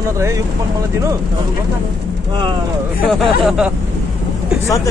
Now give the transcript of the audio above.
नत्र है, यो कुपन मलाई दिनु।